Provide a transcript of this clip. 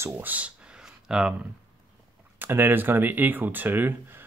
Source. And that is going to be equal to